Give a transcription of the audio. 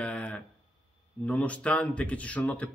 Nonostante che ci sono note.